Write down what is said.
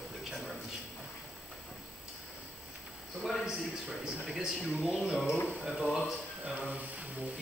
The Chandra mission. So what is X-rays? I guess you all know about